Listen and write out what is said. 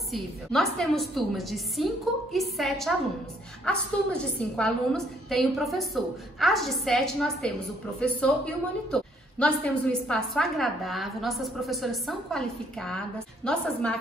Possível. Nós temos turmas de 5 e 7 alunos. As turmas de 5 alunos têm o professor. As de 7 nós temos o professor e o monitor. Nós temos um espaço agradável, nossas professoras são qualificadas, nossas máquinas.